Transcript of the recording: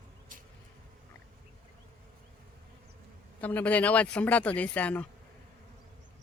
તમને બધાને અવાજ સંભળાતો જ હશે આનો.